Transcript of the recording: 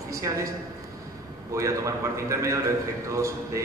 Oficiales. Voy a tomar parte intermedio a los efectos de